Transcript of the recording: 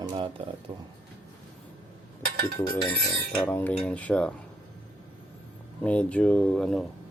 Ata ito. 52 mm. Parang ganyan siya. Medyo ano.